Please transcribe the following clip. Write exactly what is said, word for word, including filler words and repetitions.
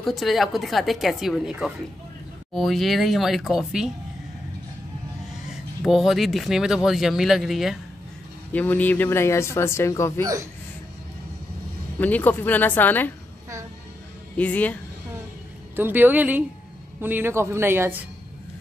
कुछ चले आपको दिखाते हैं कैसी बनी कॉफ़ी। तो ये रही हमारी कॉफ़ी, बहुत ही दिखने में तो बहुत यम्मी लग रही है। ये मुनीब ने बनाई आज first time coffee. Muneeb, coffee बनाना आसान है? हाँ। इजी है? हाँ। तुम पियोगे ली? मुनीब ने कॉफ़ी बनाई आज।